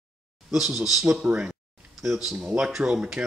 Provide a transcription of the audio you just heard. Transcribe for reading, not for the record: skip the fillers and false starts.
This is a slip ring. It's an electromechanical.